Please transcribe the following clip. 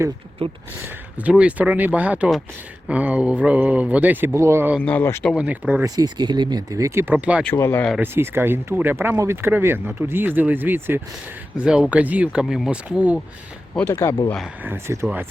Тут, з другої сторони, багато в Одесі було налаштованих проросійських елементів, які проплачувала російська агентура прямо відкровенно. Тут їздили звідси за указівками в Москву. Отака була ситуація.